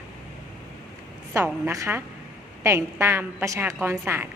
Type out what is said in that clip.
2 นะคะ แบ่งตามประชากรศาสตร์